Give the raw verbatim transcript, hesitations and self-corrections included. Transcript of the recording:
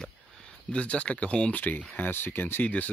This is just like a homestay. As you can see, this